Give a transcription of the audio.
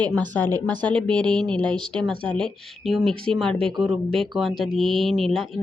ಮಸಾಲೆ ಬೇರೆ ಏನಿಲ್ಲ, ಇಷ್ಟೇ ಮಸಾಲೆ. ನೀವು ಮಿಕ್ಸಿ ಮಾಡಬೇಕು, ರುಬ್ಬಬೇಕು ಅಂಥದ್ದು ಏನಿಲ್ಲ.